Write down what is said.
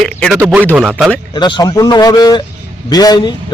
এটা তো বৈধ না, তাহলে এটা সম্পূর্ণভাবে বেআইনি।